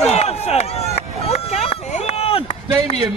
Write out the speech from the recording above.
Damien.